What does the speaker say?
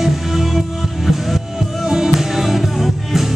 I don't wanna grow, never gonna be.